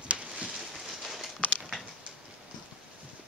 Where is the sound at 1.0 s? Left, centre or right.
Centre.